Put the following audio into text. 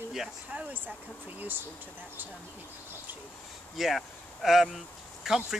Yes. How is that comfrey useful to that apricot tree? Yeah, comfrey.